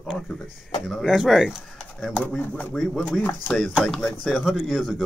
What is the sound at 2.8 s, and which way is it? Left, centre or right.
Speech, centre.